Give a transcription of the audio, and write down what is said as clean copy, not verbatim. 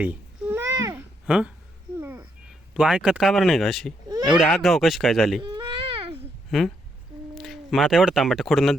हां, तू ऐकत का बरं नाही का? अशी एवढी आगाव कशी काय झाली? हं? मग आता एवढं तांबट खोडून.